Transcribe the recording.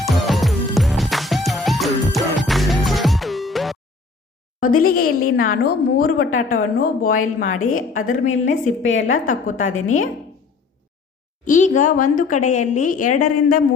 ಮೊದಲಿಗೆ ಇಲ್ಲಿ ನಾನು 3 ಬಟಾಟವನ್ನು ಬಾಯ್ಲ್ ಮಾಡಿ ಅದರ ಮೇಲೇ ಸಿಪ್ಪೆ ಎಲ್ಲ ತಕ್ಕೋತಾ ಇದ್ದೀನಿ. ಈಗ ಒಂದು ಕಡೆಯಲ್ಲಿ 2ರಿಂದ